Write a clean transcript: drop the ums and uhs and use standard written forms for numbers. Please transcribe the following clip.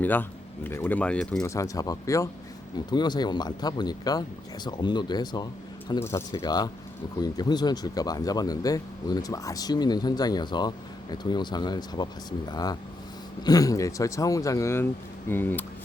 네, 오랜만에 동영상을 잡았고요. 동영상이 뭐 많다 보니까 계속 업로드해서 하는 것 자체가 고객님께 혼선을 줄까봐 안 잡았는데 오늘은 좀 아쉬움 있는 현장이어서 동영상을 잡아봤습니다. 네, 저희 창공장은